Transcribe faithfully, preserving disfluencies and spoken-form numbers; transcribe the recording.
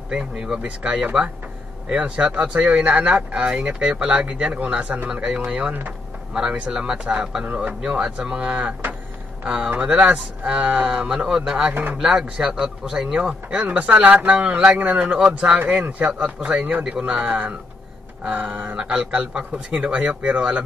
Nueva Vizcaya ba? Ayun, shout out sa iyo, inaanak. Uh, ingat kayo palagi dyan kung nasan man kayo ngayon. Maraming salamat sa panonood nyo at sa mga uh, madalas uh, manood ng aking vlog. Shout out po sa inyo. Ayun, basta lahat ng laging nanonood sa akin, shout out po sa inyo. Di ko na uh, nakalkal pa kung sino kayo, pero alam